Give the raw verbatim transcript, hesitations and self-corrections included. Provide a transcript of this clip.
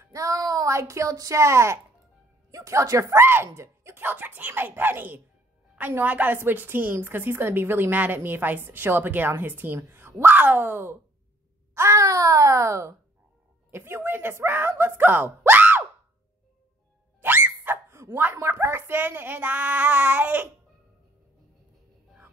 No, I killed Chet. You killed your friend. You killed your teammate, Penny. I know I gotta switch teams because he's gonna be really mad at me if I show up again on his team. Whoa! Oh! If you win this round, let's go. Woo! Yes! One more person and I...